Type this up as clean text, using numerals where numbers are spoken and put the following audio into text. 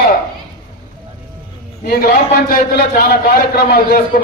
ఈ గ్రామ పంచాయతీలో చాలా కార్యక్రమాలు చేసుకున్నాం.